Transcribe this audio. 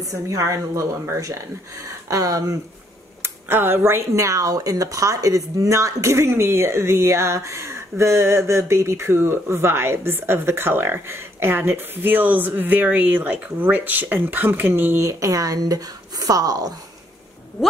Some yarn low immersion. Right now in the pot, it is not giving me the baby poo vibes of the color, and it feels very like rich and pumpkin-y and fall.